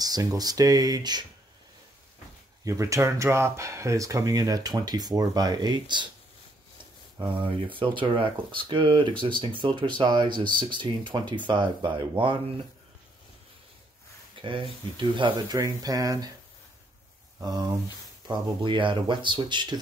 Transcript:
Single stage. Your return drop is coming in at 24 by 8. Your filter rack looks good. Existing filter size is 1625 by 1. Okay, you do have a drain pan. Probably add a wet switch to